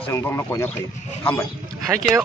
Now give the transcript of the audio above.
Chwng borokno koina phaio. Hambai. Haikhe.